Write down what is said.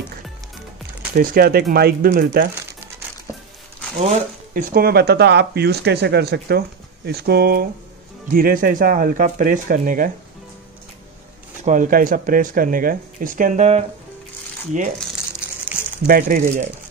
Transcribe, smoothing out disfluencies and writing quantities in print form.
तो इसके साथ एक माइक भी मिलता है। और इसको मैं बताता हूँ आप यूज़ कैसे कर सकते हो। इसको धीरे से ऐसा हल्का प्रेस करने का है, इसको हल्का ऐसा प्रेस करने का है। इसके अंदर ये बैटरी दे जाएगा।